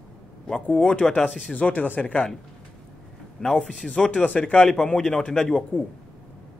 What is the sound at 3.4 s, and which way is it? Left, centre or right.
Speech, centre.